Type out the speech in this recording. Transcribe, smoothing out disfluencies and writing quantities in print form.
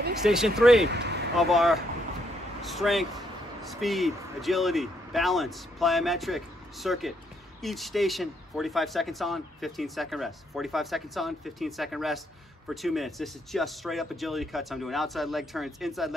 Station 3 of our strength, speed, agility, balance, plyometric circuit. Each station, 45 seconds on, 15-second rest. 45 seconds on, 15-second rest for 2 minutes. This is just straight up agility cuts. I'm doing outside leg turns, inside leg.